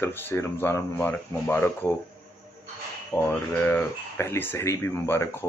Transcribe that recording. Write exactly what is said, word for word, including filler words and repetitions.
तरफ से रमज़ान मुबारक मुबारक हो और पहली सहरी भी मुबारक हो।